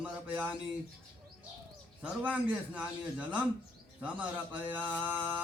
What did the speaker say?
સમર્પયામિ. સર્વાંગે સ્નાનીય જલમ સમર્પયામિ.